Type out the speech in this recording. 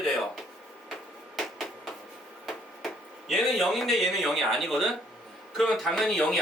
돼요? 얘는 0인데 얘는 0이 아니거든? 그러면 당연히 0이.